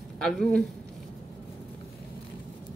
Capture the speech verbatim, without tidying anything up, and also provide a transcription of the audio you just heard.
I do.